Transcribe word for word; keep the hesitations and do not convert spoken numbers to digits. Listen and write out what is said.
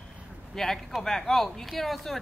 Yeah, I could go back. Oh, you can also.